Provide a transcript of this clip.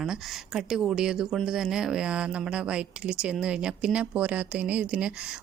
കട്ടി കൂടിയത് കൊണ്ട് തന്നെ നമ്മുടെ വയറ്റിൽ ചെന്ന് കഴിഞ്ഞാൽ പിന്നെ പോരാത്തതിന് ഇതിന്.